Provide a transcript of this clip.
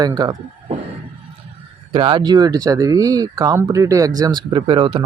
కాదు. గ్రాడ్యుయేట్ చదివి కాంపిటేటివ్ ఎగ్జామ్స్కి ప్రిపేర్ అవుతున్న.